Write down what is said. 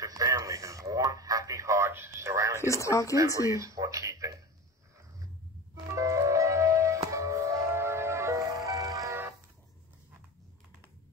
To family whose warm, happy hearts surround you Who's with talking to you? memories for keeping.